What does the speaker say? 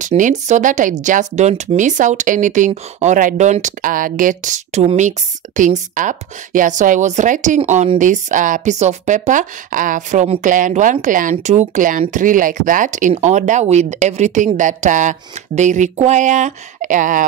needs so that I just don't miss out anything or I don't get to mix things up. Yeah, so I was writing on this piece of paper from client 1, client 2, client 3, like that, in order with everything that they require.